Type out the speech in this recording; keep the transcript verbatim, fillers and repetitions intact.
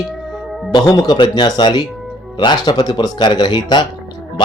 బహుముఖ ప్రజ్ఞాశాలి, రాష్ట్రపతి పురస్కార గ్రహీత.